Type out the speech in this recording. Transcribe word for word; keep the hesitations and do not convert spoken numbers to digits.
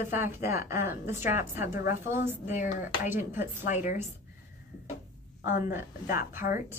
The fact that um, the straps have the ruffles there, I didn't put sliders on the, that part.